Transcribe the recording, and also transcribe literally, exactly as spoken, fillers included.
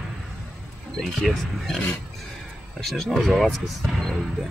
Penkiese. Ne, aš nežinau, Zavackas gal.